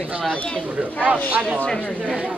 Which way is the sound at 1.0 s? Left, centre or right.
Right.